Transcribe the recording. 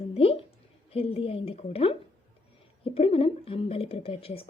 Healthy అయింది కూడా. ఇప్పుడు మనం అంబలి ప్రిపేర్ చేసుకుందాం.